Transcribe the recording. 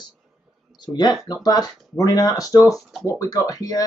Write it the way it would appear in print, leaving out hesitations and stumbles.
So yeah, not bad. Running out of stuff. What we got here?